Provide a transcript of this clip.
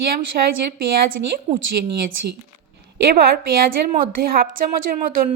Medium সাইজের পেঁয়াজ নিয়ে কুচিয়ে নিয়েছি। এবার পেঁয়াজের মধ্যে হাফ চামচের মতো।